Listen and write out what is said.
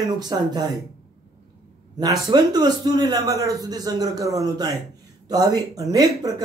નુકસાન થાય, નાશવંત વસ્તુને લાંબા ગાળા સુધી સંગ્રહ કરવાનો થાય, તો આવી અનેક પ્રકાર.